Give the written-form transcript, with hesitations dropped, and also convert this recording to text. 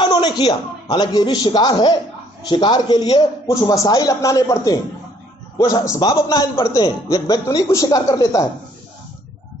उन्होंने किया। हालांकि ये भी शिकार है, शिकार के लिए कुछ वसाइल अपनाने पड़ते हैं, कुछ असबाब अपनाने पड़ते हैं, एक व्यक्ति तो नहीं कुछ शिकार कर लेता है।